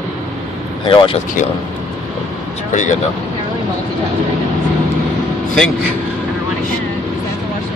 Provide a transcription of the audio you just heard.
I think I watched with Caitlin. It's pretty good now. I can't really multitask right now. So. Think. I want to can. Because I have to watch.